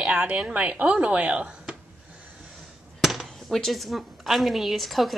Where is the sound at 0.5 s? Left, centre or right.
Right.